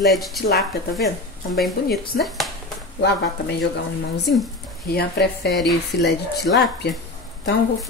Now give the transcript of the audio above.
Filé de tilápia, tá vendo? São bem bonitos, né? Lavar também, jogar um limãozinho. Rian prefere filé de tilápia, então vou